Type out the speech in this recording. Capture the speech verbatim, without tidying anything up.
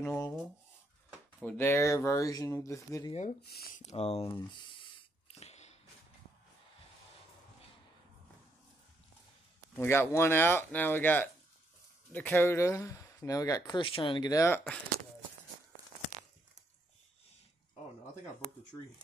Normal for their version of this video. Um, we got one out. Now we got Dakota. Now we got Chris trying to get out. Oh no, I think I broke the tree.